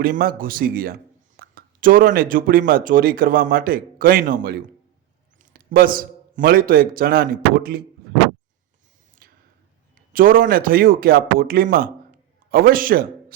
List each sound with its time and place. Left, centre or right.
0.0 s a man's voice: right
9.2 s a sound: right
10.1 s a man's voice: right